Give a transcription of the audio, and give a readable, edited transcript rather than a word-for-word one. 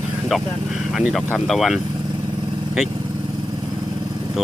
ดอก อันนี้ดอกทานตะวัน เฮ้ย